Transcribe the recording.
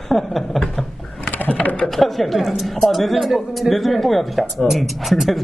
確かに。あ、ネズミっぽくなってきた。うん。ネズ